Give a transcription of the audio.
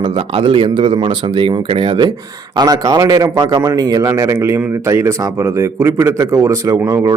தான். அதில் எந்த விதமான சந்தேகமும் கிடையாது. ஆனால் கால நேரம் பார்க்காம நீங்கள் எல்லா நேரங்களையும் தயிரை சாப்பிட்றது, குறிப்பிடத்தக்க ஒரு சில உணவுகளோடு.